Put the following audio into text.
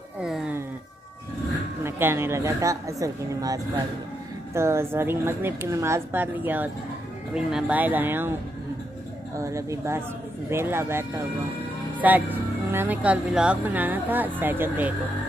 मैं कहने लगा था असर की नमाज़ पढ़ लिया, तो सॉरी मगरिब की नमाज़ पढ़ लिया और अभी मैं बाहर आया हूँ और अभी बस वेला बैठा हुआ हूँ। सच मैंने कल व्लॉग बनाना था सैटरडे को।